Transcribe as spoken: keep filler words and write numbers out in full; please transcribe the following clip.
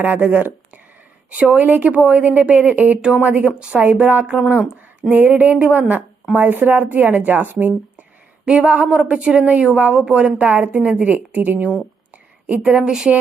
ആരാധകർ. ഷോയിലേക്ക് പോയതിന്റെ പേരിൽ ഏറ്റവുമധികം സൈബർ ആക്രമണം നേരിടേണ്ടി വന്ന മത്സരാർത്ഥിയാണ് ജാസ്മിൻ. വിവാഹമുറപ്പിച്ചിരുന്ന യുവാവ് പോലും താരത്തിനെതിരെ തിരിഞ്ഞു. ഇത്തരം വിഷയങ്ങൾ.